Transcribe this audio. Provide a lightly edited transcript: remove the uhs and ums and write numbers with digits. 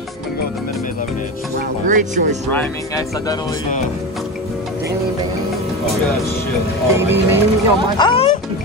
I'm gonna go with the Minute Maid Lemonade. Wow, great choice. Rhyming accidentally. Oh, yeah, shit. Oh my god. Oh.